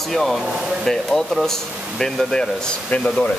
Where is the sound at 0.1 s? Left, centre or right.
Centre.